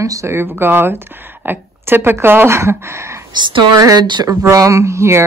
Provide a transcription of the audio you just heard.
So you've got a typical storage room here.